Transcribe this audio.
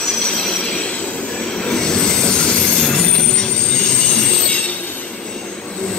(no speech)